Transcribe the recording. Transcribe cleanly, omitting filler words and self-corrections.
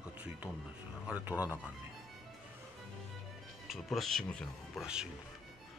がついとんのですよ。あれ取らなあかんね。ちょっとブラッシングせなあかん、ブラッシング。